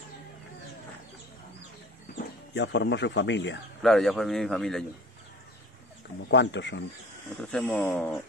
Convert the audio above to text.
Ya formó su familia. Claro, ya formé mi familia yo. ¿Cómo cuántos son? Nosotros somos